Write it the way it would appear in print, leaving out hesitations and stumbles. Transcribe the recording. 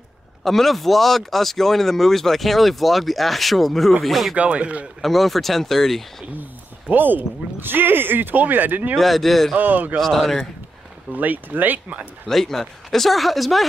I'm going to vlog us going to the movies, but I can't really vlog the actual movie. When are you going? I'm going for 10:30. Whoa, gee, you told me that, didn't you? Yeah, I did. Oh, God. Stunner. Late, late, man. Late, man. Is my